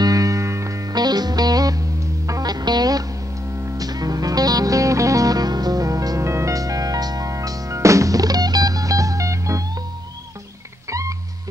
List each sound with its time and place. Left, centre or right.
0.0 s music: right
6.2 s music: right
10.9 s music: right